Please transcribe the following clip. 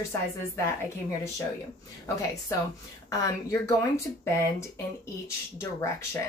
Exercises that I came here to show you. Okay, so you're going to bend in each direction.